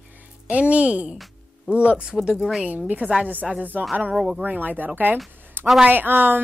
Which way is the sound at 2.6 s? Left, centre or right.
Right.